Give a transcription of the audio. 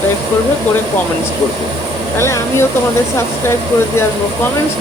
করবে, করে কমেন্টস করবে, তাহলে আমিও তোমাদের সাবস্ক্রাইব করে দিয়ে আসবো, কমেন্টস।